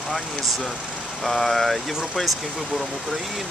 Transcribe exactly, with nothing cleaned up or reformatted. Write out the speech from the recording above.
Ані з е, європейським вибором України.